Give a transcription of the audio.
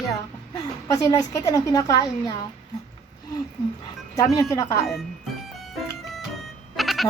Yeah. Kasi like, kahit anong kinakain niya, dami niyang kinakain.